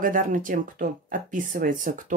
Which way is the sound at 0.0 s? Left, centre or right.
Right.